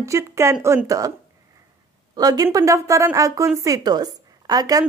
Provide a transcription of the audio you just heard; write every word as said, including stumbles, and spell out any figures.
Lanjutkan untuk login pendaftaran akun situs akan.